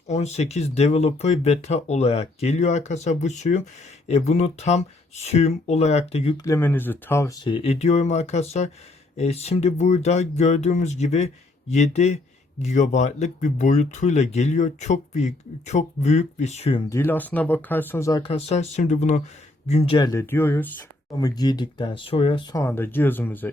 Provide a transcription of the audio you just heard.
18 Developer Beta olarak geliyor arkadaşlar bu sürüm. Bunu tam sürüm olarak da yüklemenizi tavsiye ediyorum arkadaşlar. Şimdi burada gördüğümüz gibi 7 GB'lık bir boyutuyla geliyor. Çok büyük, çok büyük bir sürüm değil aslına bakarsanız arkadaşlar. Şimdi bunu güncelle diyoruz. Ama giydikten sonra anda cihazımıza.